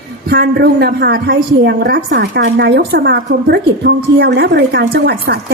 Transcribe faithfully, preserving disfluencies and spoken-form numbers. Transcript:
ท่านรุ่งนภาไทยเชียง รักษาการนายกสมาคมธุรกิจท่องเที่ยวและบริการจังหวัดสระแก้ว